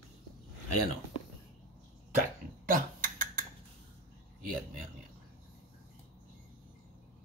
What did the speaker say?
Ayan o. Ganda. I-add mo yan. Yan.